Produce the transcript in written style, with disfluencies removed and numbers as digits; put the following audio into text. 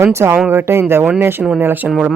Once அவங்ககிட்ட இந்த one nation one election மூலமாக.